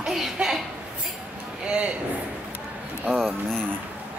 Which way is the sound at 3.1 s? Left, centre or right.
Centre.